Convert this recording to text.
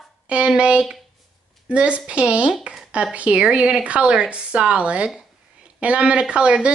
And make this pink up here. You're going to color it solid. And I'm going to color this.